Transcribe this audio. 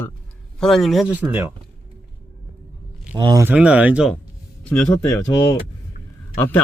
사장님이 해주신대요. 와, 장난 아니죠? 지금 6대예요. 저 앞에.